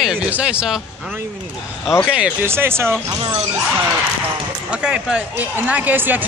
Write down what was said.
If you say so. I don't even need it. Okay, if you say so. I'm gonna roll this tire. Okay, but in that case, you have to.